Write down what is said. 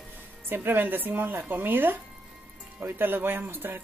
Siempre bendecimos la comida. Ahorita les voy a mostrar.